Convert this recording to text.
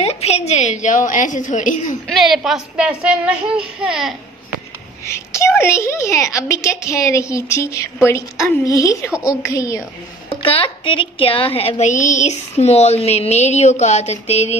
फिर चल जाओ, ऐसे थोड़ी ना। मेरे पास पैसे नहीं हैं। क्यों नहीं है? अभी क्या कह रही थी, बड़ी अमीर हो गई हो। औकात तेरी क्या है भाई इस मॉल में? मेरी औकात है, तेरी।